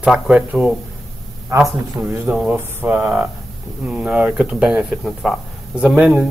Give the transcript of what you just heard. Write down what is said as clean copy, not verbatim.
Това, което аз лично виждам като бенефит на това. За мен.